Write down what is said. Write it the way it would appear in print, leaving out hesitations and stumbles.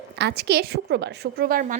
আজকে শুক্রবার, শুক্রবার মানে।